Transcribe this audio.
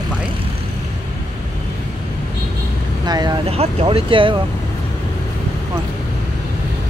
7 này là hết chỗ để chơi không?